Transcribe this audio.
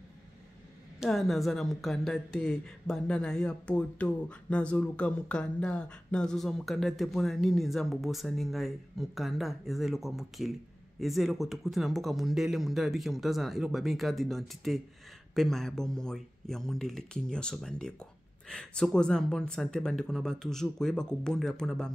Ah, naza na mokanda te, banda na ya poto nazoluka mokanda, nazozwa mokanda te. Mpona nini Nzambe obosani ngai? Mokanda eza eloko ya mokili, eza eloko tokuti na mboka mondele. Mondele abiki moto aza na eloko babengi carte d'identité. Pema ya bomoi yango nde eleki nyonso, bandeko. Soki oza en bonne santé, bandeko na batonjours koyeba kobondela mpona.